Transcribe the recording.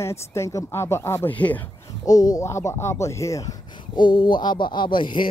Thank him, Abba, Abba here. Oh, Abba, Abba here. Oh, Abba, Abba here.